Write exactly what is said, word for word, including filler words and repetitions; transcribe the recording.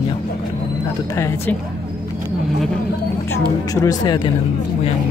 그럼 나도 타야지. 음, 줄, 줄을 서야 되는 모양입니다.